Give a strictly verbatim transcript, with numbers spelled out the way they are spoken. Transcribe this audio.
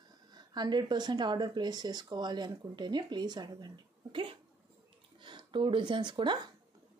Hundred percent order place చేసుకోవాలి అనుకుంటేనే please అడగండి. Okay, two designs కూడా.